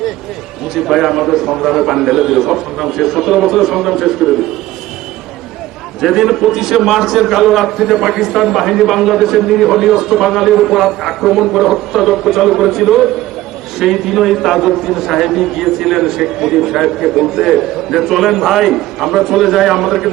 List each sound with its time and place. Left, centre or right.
0.7 s a man's voice: centre
6.0 s a man's voice: centre